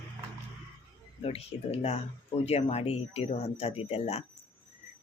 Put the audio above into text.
ನೋಡಿ, ಇದೆಲ್ಲ ಪೂಜೆ ಮಾಡಿ ಇಟ್ಟಿರುವಂಥದ್ದು ಇದೆಲ್ಲ.